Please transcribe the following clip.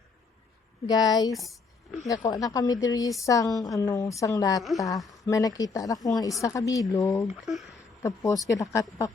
Guys, gakuha na kami diri sang, ano, sang lata. May nakita na ko nga isa ka bilog. Tapos, galakat pa.